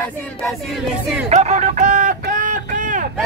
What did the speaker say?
කපුටු කා කා කා.